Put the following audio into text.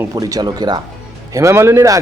পরিচালকেরা। Hema মালিনীর।